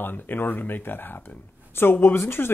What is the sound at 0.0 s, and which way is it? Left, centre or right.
Speech, left.